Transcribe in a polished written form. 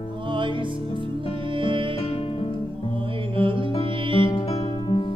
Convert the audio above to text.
Leise flehen meine Lieder.